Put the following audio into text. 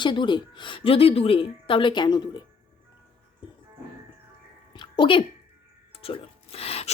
দূরে? যদি দূরে তাহলে কেন দূরে? ওকে, চলো।